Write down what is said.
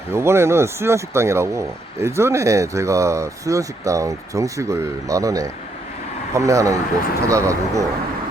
요번에는 수연식당이라고, 예전에 제가 수연식당 정식을 10,000원에 판매하는 곳을 찾아가지고